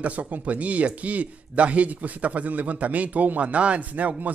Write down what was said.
Da sua companhia aqui, da rede que você está fazendo levantamento ou uma análise, né? Algumas